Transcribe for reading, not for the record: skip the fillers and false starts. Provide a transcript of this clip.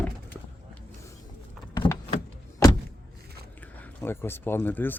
Легкосплавний диск.